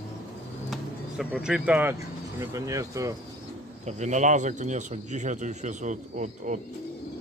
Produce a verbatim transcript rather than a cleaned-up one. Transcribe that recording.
Chcę poczytać. W sumie to nie jest to, ten wynalazek to nie jest od dzisiaj, to już jest od, od, od.